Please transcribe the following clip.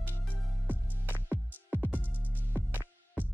(no speech)